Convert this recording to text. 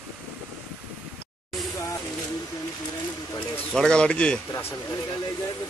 लड़का लड़की। उत्तरासन करेगा।